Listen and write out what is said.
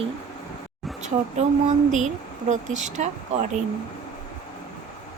ছোট মন্দির প্রতিষ্ঠা করেন।